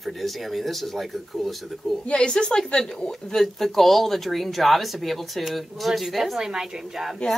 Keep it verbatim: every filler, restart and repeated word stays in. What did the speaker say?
For Disney, I mean, this is like the coolest of the cool. Yeah, is this like the the, the goal, the dream job, is to be able to, to Well, it's do this? Definitely my dream job. Yeah.